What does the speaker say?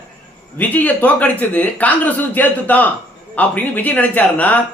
விஜயை தோக்கடிச்சது காங்கிரஸும் சேர்த்து தான் அப்படின்னு விஜய் நினைச்சாருன்னா